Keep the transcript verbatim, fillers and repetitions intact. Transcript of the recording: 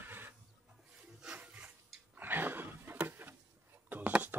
To zostało.